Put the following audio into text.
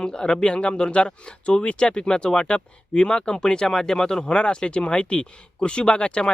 रब्बी हंगाम 2024च्या पीक विम्याचं वाटप विमा कंपनीच्या माध्यमातून होणार असल्याची माहिती कृषी विभागाच्या.